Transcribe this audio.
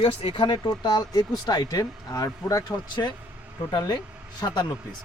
এখানে total 21টা item আর product হচ্ছে totally 57 piece.